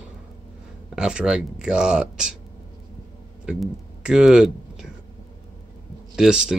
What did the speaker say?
After I got a good distance.